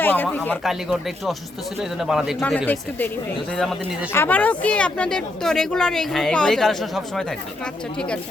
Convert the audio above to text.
আমার কালীগড়টা একটু অসুস্থ ছিল, এই জন্য বানাতে একটু দেরি হয়েছে। একটু দেরি হয়ে যেহেতু এটা আমাদের নিজস্ব। আবারও কি আপনাদের তো রেগুলার এগুলো পাওয়া হ্যাঁ, এগুলোই যাবে? কালেকশন সবসময় থাকবে। আচ্ছা, ঠিক আছে।